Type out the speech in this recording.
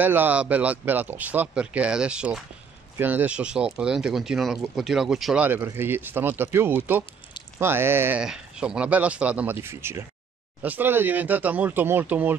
Bella, bella, bella tosta, perché adesso, fino adesso sto praticamente continuo a gocciolare perché stanotte ha piovuto, ma è insomma una bella strada ma difficile. La strada è diventata molto molto molto.